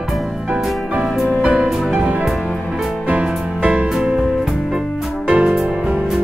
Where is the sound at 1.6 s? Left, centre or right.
Centre.